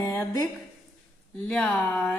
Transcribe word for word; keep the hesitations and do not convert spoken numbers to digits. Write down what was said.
Ведмедик, ля.